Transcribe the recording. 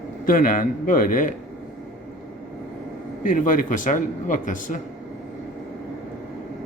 Dönen böyle bir varikosel vakası.